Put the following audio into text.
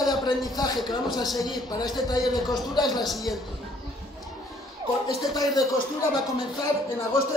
De aprendizaje que vamos a seguir para este taller de costura es la siguiente. Este taller de costura va a comenzar en agosto.